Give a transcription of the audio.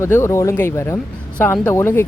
ஒரு ஒழுங்கை வரும். ஸோ அந்த ஒழுங்கை.